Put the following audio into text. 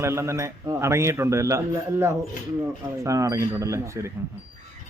എല്ലാം തന്നെ അടങ്ങിയിട്ടുണ്ട്, എല്ലാ എല്ലാ സാധനം അടങ്ങിയിട്ടുണ്ടല്ലേ? ശരി.